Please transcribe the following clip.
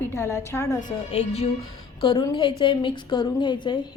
पिठाला छान असं एकजीव करून घ्यायचं आहे, मिक्स करून घ्यायचं आहे.